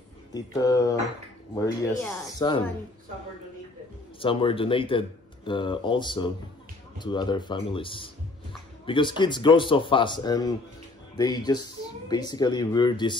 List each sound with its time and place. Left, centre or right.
0.3 s speech: centre
4.2 s speech: centre